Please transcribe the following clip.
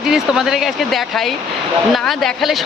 জিনিস তোমাদের আজকে দেখাই, না দেখালে।